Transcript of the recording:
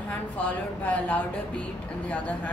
Hand followed by a louder beat in the other hand.